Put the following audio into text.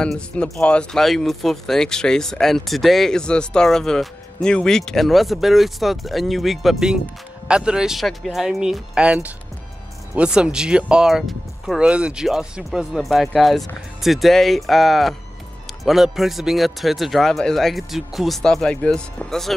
And it's in the past, now you move forward to the next race, and today is the start of a new week. And what's a better way to start a new week but being at the racetrack behind me and with some GR Corollas and GR Supras in the back, guys. Today, one of the perks of being a Toyota driver is I get to do cool stuff like this. That's why.